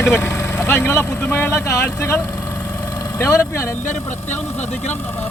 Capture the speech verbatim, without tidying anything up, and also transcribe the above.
പറ്റി. അപ്പൊ ഇങ്ങനെയുള്ള പുതുമയുള്ള കാഴ്ചകൾ ഡെവലപ്പ് ചെയ്യാൻ എല്ലാവരും പ്രത്യേകം ഒന്ന് ശ്രദ്ധിക്കണം.